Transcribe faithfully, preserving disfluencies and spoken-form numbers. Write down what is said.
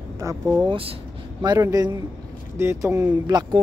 Tapos mayroon din ditong black.